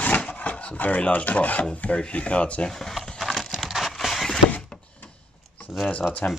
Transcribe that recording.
It's a very large box with very few cards here. So there's our 10